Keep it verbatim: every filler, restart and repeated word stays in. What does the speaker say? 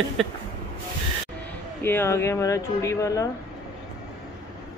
ये आ गया हमारा चूड़ी वाला।